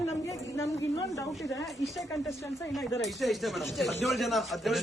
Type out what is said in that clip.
ನಮ್ಗೆ ಇನ್ನೊಂದು ಡೌಟ್ ಇದೆ, ಇಷ್ಟೇ ಕಂಟೆಸ್ಟೆಂಟ್ಸ್ ಇಲ್ಲ ಇದರ? ಇಷ್ಟೇ ಇಷ್ಟೇ ಮೇಡಮ್, 17 ಜನ, 17.